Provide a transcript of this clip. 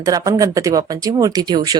आपण गणपती बाप्पांची मूर्ती ठेवू शकतो.